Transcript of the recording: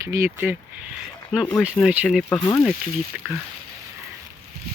Квіти. Ну, ось, наче непогана квітка.